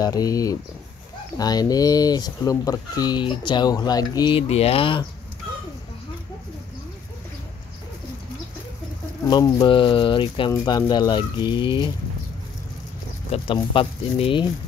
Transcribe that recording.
Nah, ini sebelum pergi jauh lagi dia memberikan tanda lagi ke tempat ini.